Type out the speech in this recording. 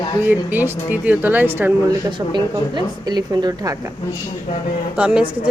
2-20, তৃতীয় তলা, Eastern Mallika shopping complex, Elephant Road, Dhaka. তো আমি আজকে যে